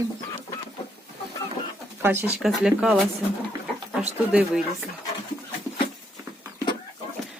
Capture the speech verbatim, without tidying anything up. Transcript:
Качечка злякалася, аж туди вилізла.